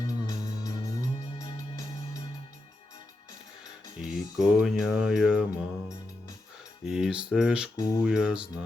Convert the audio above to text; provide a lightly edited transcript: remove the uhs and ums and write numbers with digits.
І коня я мав, і стежку я знав.